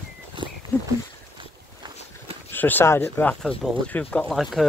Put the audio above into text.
So side at Braford Bulge, we've got like a